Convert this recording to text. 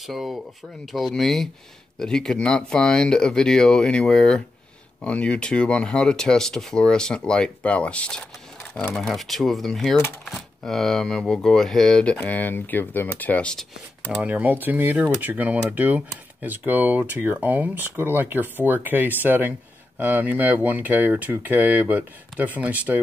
So a friend told me that he could not find a video anywhere on YouTube on how to test a fluorescent light ballast. I have two of them here, and we'll go ahead and give them a test. Now on your multimeter, what you're going to want to do is go to your ohms, go to like your 4K setting. You may have 1K or 2K, but definitely stay